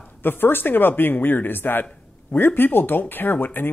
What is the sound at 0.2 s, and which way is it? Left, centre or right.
Speech, left.